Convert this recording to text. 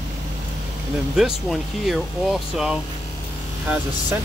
And then this one here also has a